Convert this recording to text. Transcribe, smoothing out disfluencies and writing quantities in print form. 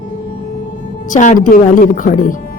চার দেওয়ালের ঘরে।